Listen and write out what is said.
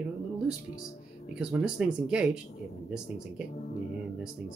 A little loose piece. Because when this thing's engaged, and when this thing's engaged, and this thing's